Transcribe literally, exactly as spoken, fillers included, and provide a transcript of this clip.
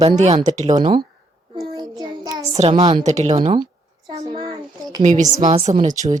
ఇబ్బంది అంతటిలోనూ, శ్రమ అంతటిలోనూ మీ విశ్వాసమును చూచి.